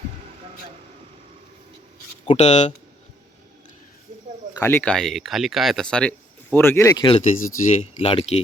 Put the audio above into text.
कुठं? खाली काय आहे? खाली काय? आता सारे पोरं गेले खेळते तुझे लाडके.